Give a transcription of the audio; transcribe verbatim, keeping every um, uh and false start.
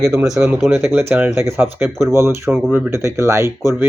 তোমরা চ্যানেল নতুন হয়ে থাকলে চ্যানেলটাকে সাবস্ক্রাইব করবে, অনুসরণ করবে, ভিডিওতে একটা লাইক করবে।